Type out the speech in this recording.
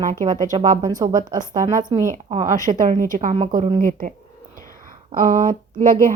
किंवा त्याच्या बाबांसोबत असतानाच मी असे तळणीची कामं करून घेते. लगे.